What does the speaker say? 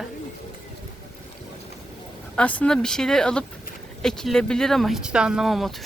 Aslında bir şeyler alıp ekilebilir ama hiç de anlamam o tür.